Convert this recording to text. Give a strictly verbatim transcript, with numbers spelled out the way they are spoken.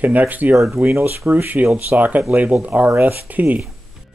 connects the Arduino screw shield socket labeled R S T.